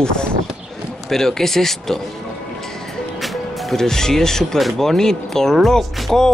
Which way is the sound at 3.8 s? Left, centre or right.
Centre.